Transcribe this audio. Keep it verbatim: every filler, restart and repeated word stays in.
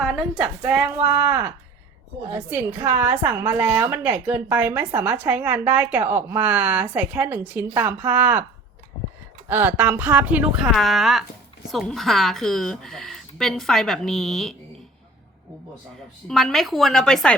เนื่องจากแจ้งว่า เอ่อสินค้าสั่งมาแล้วมันใหญ่เกินไปไม่สามารถใช้งานได้แกะออกมาใส่แค่หนึ่งชิ้นตามภาพ เอ่อตามภาพที่ลูกค้าส่งมาคือ เป็นไฟแบบนี้ มันไม่ควรเอาไปใส่